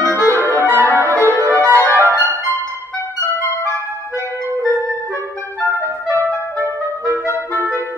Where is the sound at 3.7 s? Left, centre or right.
Right.